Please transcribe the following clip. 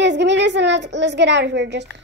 Give me this and let's get out of here. Just.